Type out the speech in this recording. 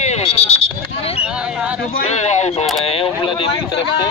दो आउट हो गए हैं उमला देवी की तरफ से।